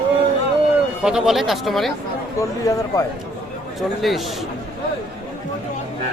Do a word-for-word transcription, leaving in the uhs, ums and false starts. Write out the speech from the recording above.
কত বলে কাস্টমারে? চল্লিশ হাজার কয়। চল্লিশ।